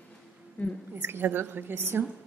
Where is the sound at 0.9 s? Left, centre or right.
Right.